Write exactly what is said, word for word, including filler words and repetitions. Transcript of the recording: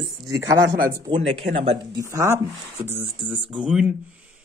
Die kann man schon als Brunnen erkennen, aber die Farben, so dieses, dieses Grün.